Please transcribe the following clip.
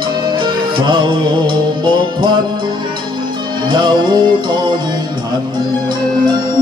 愁莫困，有多怨恨。